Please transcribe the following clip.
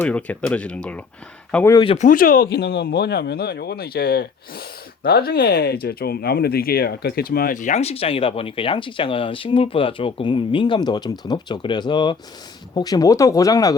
이렇게 떨어지는 걸로 하고요. 이제 부저 기능은 뭐냐면은 요거는 이제 나중에 이제 좀 아무래도 이게 아까 했지만 이제 양식장이다 보니까 양식장은 식물보다 조금 민감도가 좀 더 높죠. 그래서 혹시 모터 고장.